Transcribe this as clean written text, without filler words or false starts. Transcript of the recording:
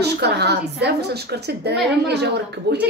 نشكرها بزاف وتنشكر حتى الدراري اللي جاو ركبوا لي.